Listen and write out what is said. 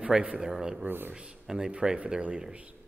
Pray for their rulers and they pray for their leaders.